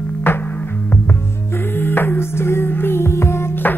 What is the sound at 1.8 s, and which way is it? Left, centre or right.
Music, left.